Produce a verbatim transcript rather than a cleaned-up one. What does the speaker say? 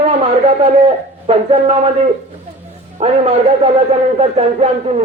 मार्गात आले पंच्याण्णव मध्ये आणि मार्गात आल्याच्या नंतर त्यांची आमची.